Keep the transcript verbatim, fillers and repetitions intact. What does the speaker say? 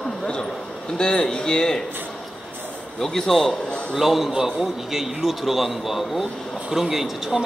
그죠? 근데 이게 여기서 올라오는 거하고 이게 일로 들어가는 거하고 막 그런 게 이제 처음에.